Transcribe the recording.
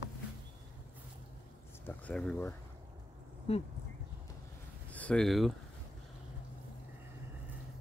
Ducks everywhere. So.